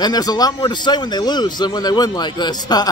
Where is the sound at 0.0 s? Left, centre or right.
Centre.